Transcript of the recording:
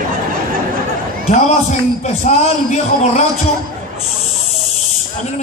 Ya vas a empezar, viejo borracho. A mí no me